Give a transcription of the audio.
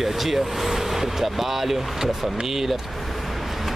Dia a dia, pro trabalho, pra família.